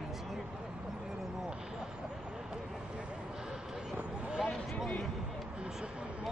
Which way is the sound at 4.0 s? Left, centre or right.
Right.